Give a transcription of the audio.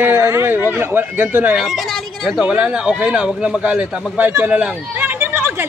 Anyway, wag na, ganito na. Halika na, halika na. Ganito, wala na, okay na, wag na magalit. Ha? Magbayad ka na lang. Kaya hindi naman ako galit.